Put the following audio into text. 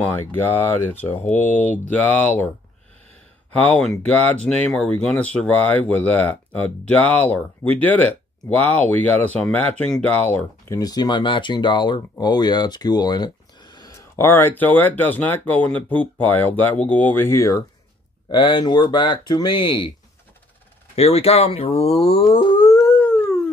My God, it's a whole dollar. How in God's name are we going to survive with that? A dollar. We did it. Wow, we got us a matching dollar. Can you see my matching dollar? Oh, yeah, it's cool, ain't it? All right, so that does not go in the poop pile. That will go over here. And we're back to me. Here we come.